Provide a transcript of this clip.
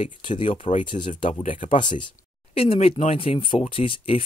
To the operators of double-decker buses. In the mid-1940s, if